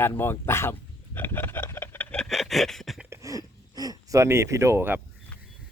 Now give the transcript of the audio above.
การมองตาม ส่วนนี้พี่โดครับ